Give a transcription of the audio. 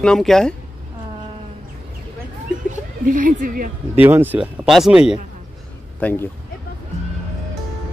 नाम क्या है? Divine Sivia. Divine Sivia, पास में ही है। Thank you.